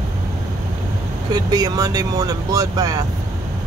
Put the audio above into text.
Could be a Monday morning bloodbath.